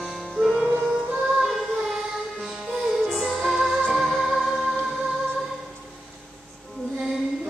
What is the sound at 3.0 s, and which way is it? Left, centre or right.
Music, centre.